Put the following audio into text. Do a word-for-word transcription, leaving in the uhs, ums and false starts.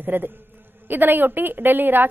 இதனையொட்டி டெல்லி ராஜ்.